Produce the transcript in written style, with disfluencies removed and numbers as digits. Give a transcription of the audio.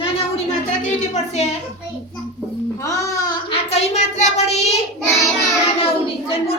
નાના ઉની માત્રા કેવી રીતે પડશે? હા, આ કઈ માત્રા પડી? નાના ઉની.